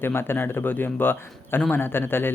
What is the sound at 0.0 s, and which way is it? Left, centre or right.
A man's voice, left.